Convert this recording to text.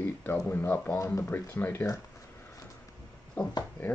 Doubling up on the break tonight here. Oh, there.